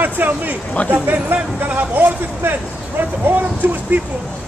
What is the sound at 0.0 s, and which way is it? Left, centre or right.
Speech, right.